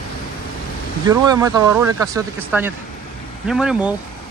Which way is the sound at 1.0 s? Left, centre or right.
Centre.